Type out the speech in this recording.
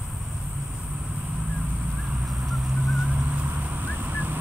(no speech)